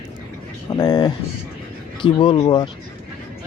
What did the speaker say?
মানে কি বলবো আর।